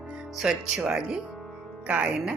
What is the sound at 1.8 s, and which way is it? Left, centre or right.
Speech, right.